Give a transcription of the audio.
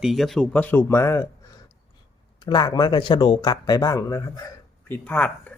ตีกระสูบก็สูบมา ลากมาก็ชะโดกัดไปบ้างนะครับ ผิดพลาด